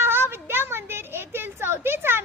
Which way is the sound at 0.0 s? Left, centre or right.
Right.